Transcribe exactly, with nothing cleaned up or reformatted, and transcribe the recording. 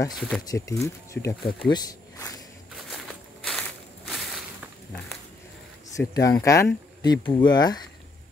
Sudah jadi, sudah bagus. Nah, sedangkan di buah.